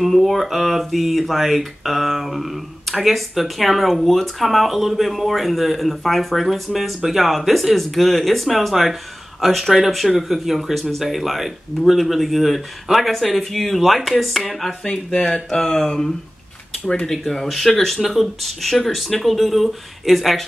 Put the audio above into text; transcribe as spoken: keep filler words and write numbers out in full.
More of the like, um, I guess the caramel woods come out a little bit more in the in the fine fragrance mist. But y'all, this is good. It smells like a straight up sugar cookie on Christmas Day. Like really, really good. And like I said, if you like this scent, I think that um, ready to go. Sugar Snickle Sugar Snickerdoodle is actually